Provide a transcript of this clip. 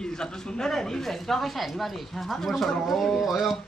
Giật nó xuống. Đấy, để đi để cho cái sẻn vào để hết. Mà sợ nó ấy không?